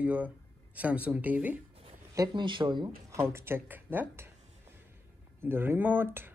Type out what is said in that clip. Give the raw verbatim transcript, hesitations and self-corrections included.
Your Samsung T V. Let me show you how to check that. In the remote,